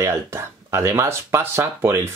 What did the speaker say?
Alta. Además pasa por el